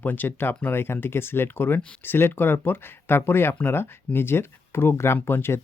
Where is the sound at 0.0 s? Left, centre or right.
Left.